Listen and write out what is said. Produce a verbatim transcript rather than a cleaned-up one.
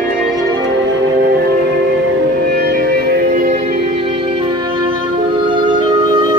(no speech)